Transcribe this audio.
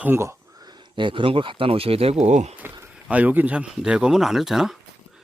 거, 예, 그런 걸 갖다 놓으셔야 되고, 아, 여긴 참 내검은 안 해도 되나?